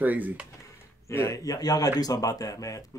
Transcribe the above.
Crazy. Yeah, y'all gotta do something about that, man.